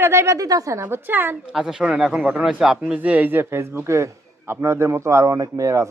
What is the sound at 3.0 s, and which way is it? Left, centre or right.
Speech, right.